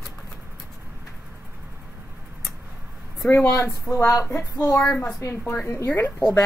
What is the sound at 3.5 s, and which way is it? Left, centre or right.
Speech, left.